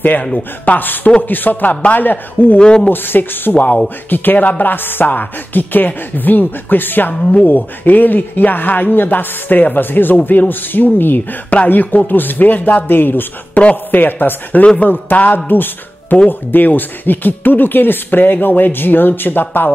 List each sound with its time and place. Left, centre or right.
0.4 s speech: left
2.6 s speech: centre
2.9 s speech: left